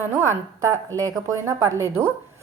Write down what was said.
అంత లేకపోయినా పర్లేదు.